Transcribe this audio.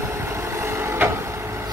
(no speech)